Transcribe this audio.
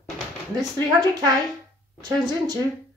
And this 300k turns into